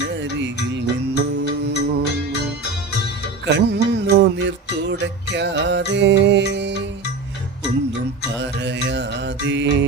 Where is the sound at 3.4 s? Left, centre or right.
Right.